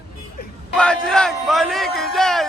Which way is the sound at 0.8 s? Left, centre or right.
Centre.